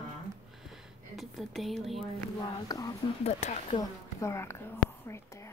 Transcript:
Did the daily vlog on the Taco Rocco right there.